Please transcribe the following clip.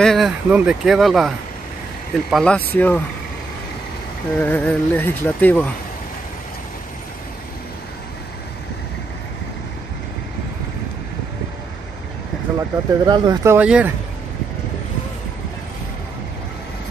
Ver dónde queda el Palacio Legislativo. Esta es la catedral donde estaba ayer.